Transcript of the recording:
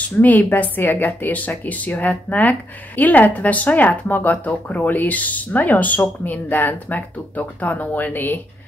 Mély beszélgetések is jöhetnek, illetve saját magatokról is nagyon sok mindent meg tudtok tanulni.